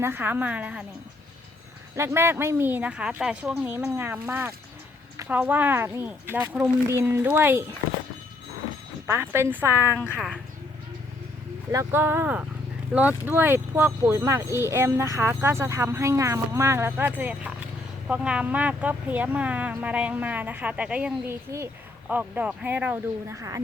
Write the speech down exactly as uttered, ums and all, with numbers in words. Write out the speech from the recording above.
นะคะมาแล้วค่ะนี่ แรกๆไม่มีนะคะ แต่ช่วงนี้มันงามมาก เพราะว่านี่เราคลุมดินด้วย ปะเป็นฟางค่ะ แล้วก็ ลดด้วยพวกปุ๋ยหมัก อี เอ็ม นะคะ ก็จะทำให้งามมากๆ แล้วก็จะค่ะ พองามมากก็เพลี้ยมามาแรงมานะคะ แต่ก็ยังดีที่ออกดอกให้เราดูนะคะ